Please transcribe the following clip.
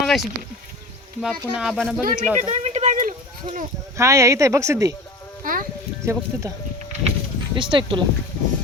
मगाशी बापून आबाना बघितला होता. 2 मिनिटं बाजूला. हा, या इथं आहे बघ सिद्धी. हा. ते बघ, तिथं दिसतोय का तुला?